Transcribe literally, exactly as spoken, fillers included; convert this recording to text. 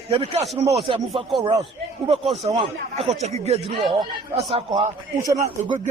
Yɛde cars no ma wɔ sɛ mofa kɔ rounds, wobɛkɔ Nsawam akɔ check gauge no wɔ hɔ, asa akɔ ha, wohwɛ na.